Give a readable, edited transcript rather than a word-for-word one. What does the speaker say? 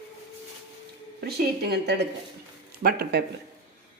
ഒരു ഷീറ്റ് ഇങ്ങനത്തെ എടുക്കുക, ബട്ടർ പേപ്പർ.